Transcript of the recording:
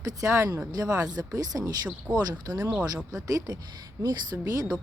Спеціально для вас записані, щоб кожен, хто не може оплатити, міг собі.